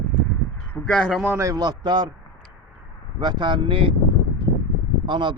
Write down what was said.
Bu qəhrəman evladlar vətənini anadan.